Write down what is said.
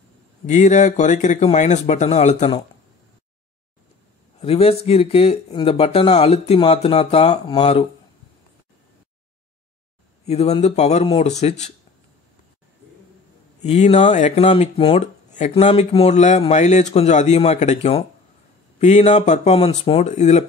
கீரை குறைக்கிறதுக்கு minus பட்டனும் அழுத்தணும். Reverse கீருக்கு இந்த பட்டனை அழுத்தி மாற்றினா தான் மாறும். இது வந்து பவர் மோடு சுவிட்ச். ஈனா economic mode. Economic மோடில் மைலேஜ் கொஞ்சம் அதிகமாக கிடைக்கும். Beena performance mode. இதில்